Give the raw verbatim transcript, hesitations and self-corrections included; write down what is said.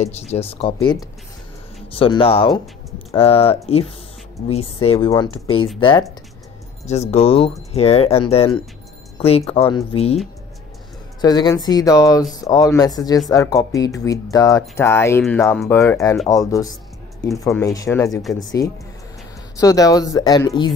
Just copied. So now uh, if we say we want to paste that, just go here and then click on V. So as you can see, those all messages are copied with the time, number and all those information, as you can see. So that was an easy.